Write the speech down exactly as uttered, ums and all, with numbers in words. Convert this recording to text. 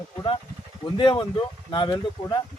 ಕೂಡ ಒಂದೇ ಒಂದು, ನಾವೆಲ್ಲರೂ ಕೂಡ.